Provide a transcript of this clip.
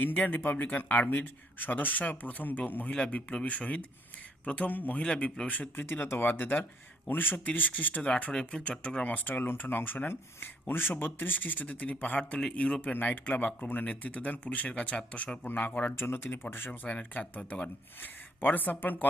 Indian Republican আর্মির সদস্য, প্রথম মহিলা বিপ্লবী শহীদ। প্রথম মহিলা বিপ্লবী শহীদ প্রীতিলতা ওয়াদ্দেদার 1930 খ্রিস্টাব্দের 18 এপ্রিল চট্টগ্রাম অস্ত্রাগার লুণ্ঠনে অংশ নেন। 1932 খ্রিস্টাব্দে তিনি পাহাড়তলির European night club আক্রমণের নেতৃত্ব দেন। পুলিশের কাছে আত্মসমর্পণ না করার জন্য তিনি পটাশিয়াম সায়ানাইড খেয়ে আত্মহত্যা করেন। পরের সাব পয়েন্ট।